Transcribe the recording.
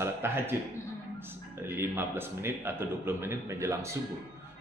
Salat tahajud 15 menit atau 20 menit menjelang subuh.